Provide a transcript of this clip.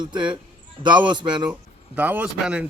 వెళ్తే Davos man. Davos man.